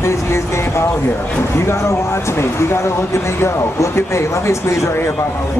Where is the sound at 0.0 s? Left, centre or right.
Left.